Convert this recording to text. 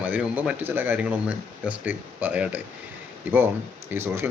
അതിനു മുമ്പ് മറ്റു ചില കാര്യങ്ങളൊന്ന് ജസ്റ്റ് പറയട്ടെ. ഇപ്പോൾ ഈ സോഷ്യൽ